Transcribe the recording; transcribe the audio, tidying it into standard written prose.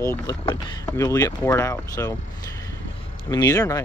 Hold liquid and be able to get poured out. So, I mean, these are nice.